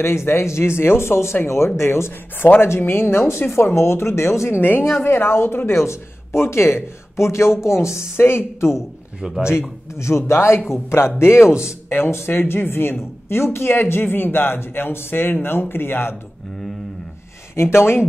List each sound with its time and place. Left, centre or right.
0.0 s speech: left
4.6 s a woman's voice: left
5.7 s speech: left
8.2 s speech: left
9.9 s speech: left
17.6 s speech: left